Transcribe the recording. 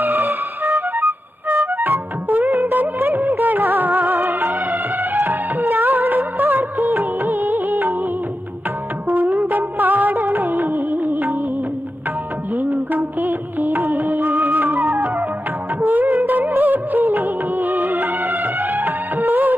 உந்தன் கண்களால் நானும் பார்க்கிறேன், உந்தன் பாடலை எங்கும் கேட்கிறேன். உந்தன் மூச்சிலே.